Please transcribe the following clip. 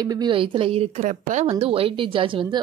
Baby வயிற்றுல இருக்கிறப்ப வந்து ஒயிட் டிஸ்சார்ஜ் வந்து.